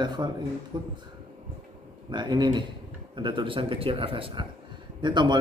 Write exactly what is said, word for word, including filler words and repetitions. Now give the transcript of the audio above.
Level input. Nah, ini nih, ada tulisan kecil F S A. Ini tombol.